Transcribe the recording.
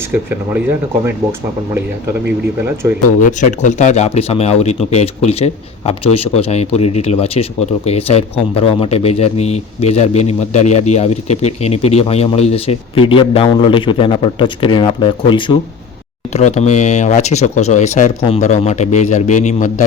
ડિસ્ક્રિપ્શનમાં મળી જાય અને કોમેન્ટ બોક્સમાં પણ મળી જાય, તો તમે વિડીયો પહેલાં જોઈ લો. તો વેબસાઇટ ખોલતા જ આપણી સામે આવી રીતનું પેજ ખુલશે. આપ જોઈ શકો છો, અહીં પૂરી ડિટેલ વાંચી શકો છો કે એસઆઈઆર ફોર્મ ભરવા માટે 2002ની મતદાર યાદી આવી રીતે એની પીડીએફ અહીંયા મળી જશે. પીડીએફ ડાઉનલોડ લખ્યું, તેના પર ટચ કરીને આપણે ખોલશું. મિત્રો, તમે વાંચી શકો છો, એસઆઈઆર ફોર્મ ભરવા માટે 2002ની મતદાર.